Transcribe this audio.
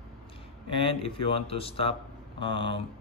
And if you want to stop